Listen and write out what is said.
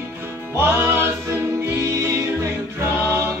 Was the kneeling drunk.